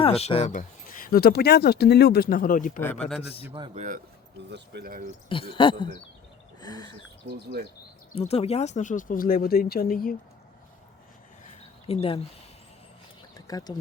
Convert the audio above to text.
Для тебе. Ну то понятно, що ти не любиш на городі Мене не порпатись. знімай, бо я зашпиляю штани. Вони щось сповзли. Ну то ясно, що сповзли, бо ти нічого не їв. Ідемо. Така то.